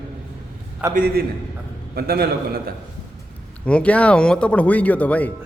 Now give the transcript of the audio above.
આપી દીધી ને, પણ તમે લોકો નતા. હું ક્યાં? હું હતો પણ હુઈ ગયો તો ભાઈ.